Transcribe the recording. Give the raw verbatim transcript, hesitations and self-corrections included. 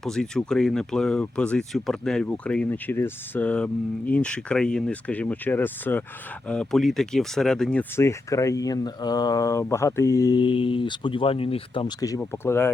Позицію України, позицію партнерів України через інші країни, скажімо, через політики всередині цих країн. Багато сподівань у них там, скажімо, покладають.